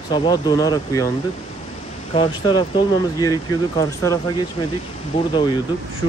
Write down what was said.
Sabah donarak uyandık. Karşı tarafta olmamız gerekiyordu. Karşı tarafa geçmedik. Burada uyuduk.